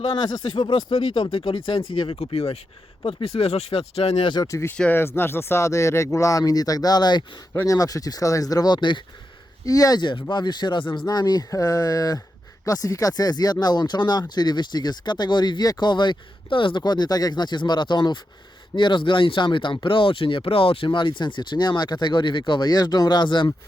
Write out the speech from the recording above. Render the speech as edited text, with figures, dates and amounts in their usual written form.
Dla nas jesteś po prostu elitą, tylko licencji nie wykupiłeś. Podpisujesz oświadczenie, że oczywiście znasz zasady, regulamin i tak dalej, że nie ma przeciwwskazań zdrowotnych i jedziesz, bawisz się razem z nami. Klasyfikacja jest jedna łączona, czyli wyścig jest w kategorii wiekowej. To jest dokładnie tak, jak znacie z maratonów. Nie rozgraniczamy tam pro czy nie pro, czy ma licencję, czy nie ma. Kategorie wiekowe jeżdżą razem.